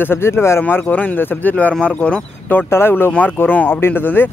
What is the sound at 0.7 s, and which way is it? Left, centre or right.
Speech, left.